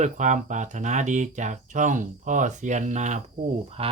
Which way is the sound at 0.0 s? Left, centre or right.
Right.